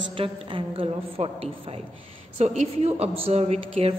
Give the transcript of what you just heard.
Construct angle of 45. So if you observe it carefully,